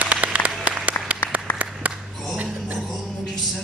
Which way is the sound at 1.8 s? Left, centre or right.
Right.